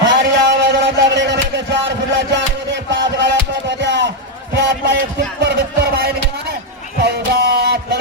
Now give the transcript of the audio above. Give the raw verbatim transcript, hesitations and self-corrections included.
आणि या मैदानातला क्रमांक चार सुटला. चार मध्ये पाच गाड्या पळत होत्या, त्यातला एक सुपर डुप्पर बाहेर निघाला. चौदा.